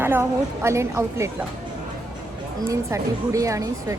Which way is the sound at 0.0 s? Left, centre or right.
Centre.